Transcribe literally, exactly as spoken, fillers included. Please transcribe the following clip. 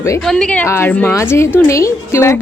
আর মা যেহেতু নেই, কেউ।